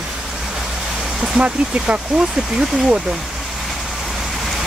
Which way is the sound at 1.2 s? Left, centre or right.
Centre.